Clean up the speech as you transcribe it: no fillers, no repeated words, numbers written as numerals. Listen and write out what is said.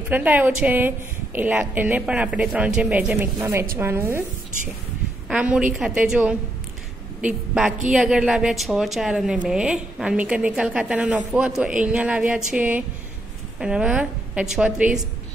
Different આવ્યો છે, એને પણ આપણે 3:2:1માં વહેંચવાનું છે. આ મૂડી ખાતે જો બાકી આગળ લાવ્યા 6, 4 અને 2. માલ મિલકત નિકાલ ખાતાનો નફો હતો એ અહીંયા લાવ્યા છે, બરાબર? 6 30.